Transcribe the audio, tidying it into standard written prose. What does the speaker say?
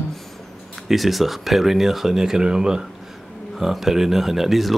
This is a perineal hernia, can you remember? Perineal hernia. This